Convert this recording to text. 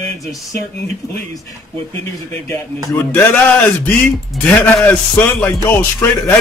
Fans are certainly pleased with the news that they've gotten this morning. Your dead ass, B. Dead ass, son. Like, yo, straight. That.